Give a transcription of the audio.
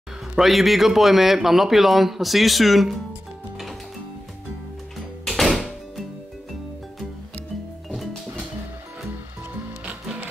Right, you be a good boy, mate. I'm not be long. I'll see you soon.